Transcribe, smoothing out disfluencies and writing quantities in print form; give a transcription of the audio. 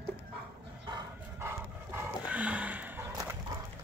(no speech)